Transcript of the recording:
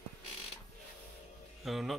Oh, not